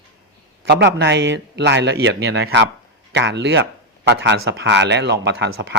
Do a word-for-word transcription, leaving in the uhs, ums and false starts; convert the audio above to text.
สำหรับในรายละเอียดเนี่ยนะครับ การเลือกประธานสภาและรองประธานสภา